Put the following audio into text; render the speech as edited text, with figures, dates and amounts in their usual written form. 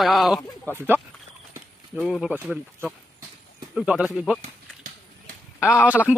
Ayo, ka·sujok. Yo, bol ka·sujok. Yo, da, da, bol. Ayo, salakin.